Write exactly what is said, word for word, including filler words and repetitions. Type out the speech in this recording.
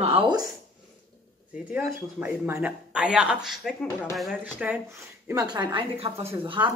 Aus. Seht ihr, ich muss mal eben meine Eier abschrecken oder beiseite stellen. Immer einen kleinen Einblick habt, was wir so haben.